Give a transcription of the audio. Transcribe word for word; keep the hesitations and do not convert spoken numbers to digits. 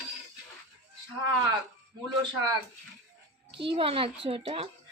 শাক, মূলো শাক। কি বানাচ্ছ এটা?